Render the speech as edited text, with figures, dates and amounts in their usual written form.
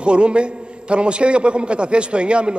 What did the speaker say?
Προχωρούμε. Τα νομοσχέδια που έχουμε καταθέσει το εννιάμηνο.